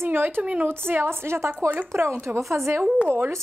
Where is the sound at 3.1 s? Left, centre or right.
Right.